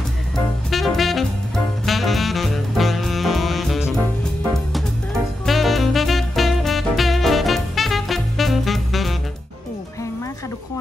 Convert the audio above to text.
โอ้แพงมากค่ะทุกคน